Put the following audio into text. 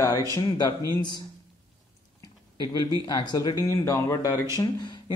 Direction, that means it will be accelerating in downward direction.